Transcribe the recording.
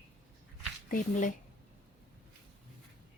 เต็มเลย